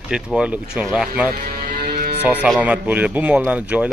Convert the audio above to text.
E'tiboringiz uchun rahmat. Sog' salomat bo'linglar. Bu mollarni joylari.